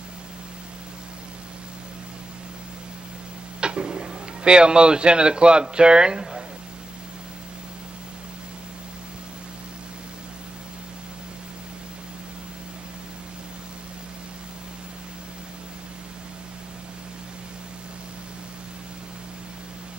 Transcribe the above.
Field moves into the club turn.